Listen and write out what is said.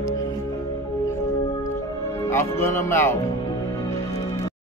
Afụgona m ahụ.